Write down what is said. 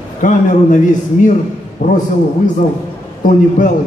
Камеру на весь мир бросил вызов Тони Белл.